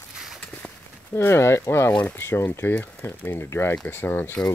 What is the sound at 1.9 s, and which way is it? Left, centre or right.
Speech, centre.